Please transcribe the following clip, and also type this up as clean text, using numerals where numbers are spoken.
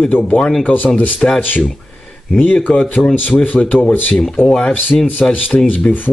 Or barnacles on the statue. Miyako turned swiftly towards him. Oh, I've seen such things before.